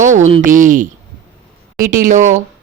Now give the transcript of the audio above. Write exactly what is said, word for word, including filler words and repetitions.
ఉంది. వీటిలో.